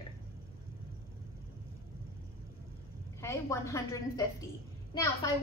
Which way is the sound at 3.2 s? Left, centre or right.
Centre.